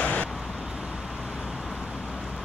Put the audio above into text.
(no speech)